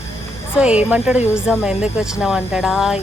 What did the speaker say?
So ఏమంటాడో చూద్దాం, ఎందుకు వచ్చినావు అంటాడా.